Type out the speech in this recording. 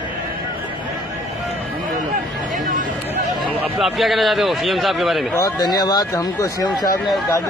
अब आप क्या कहना चाहते हो सीएम साहब के बारे में? बहुत धन्यवाद, हमको सीएम साहब ने गाड़ी।